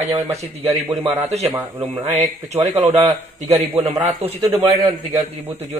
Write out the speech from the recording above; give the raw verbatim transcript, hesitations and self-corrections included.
Hanya masih tiga ribu lima ratus ya belum naik. Kecuali kalau udah tiga ribu enam ratus itu udah mulai dengan tiga ribu tujuh.